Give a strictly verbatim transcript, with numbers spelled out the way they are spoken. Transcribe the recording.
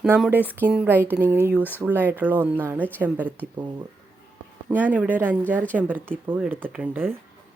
നമ്മുടെ സ്കിൻ ബ്രൈറ്റനിങ്ങിന് യൂസ്ഫുള്ളായിട്ടുള്ള ഒന്നാണ് ചെമ്പരത്തിപ്പൂവ്. ഞാനിവിടെ ഒരു അഞ്ചാറ് ചെമ്പരത്തിപ്പൂവ് എടുത്തിട്ടുണ്ട്.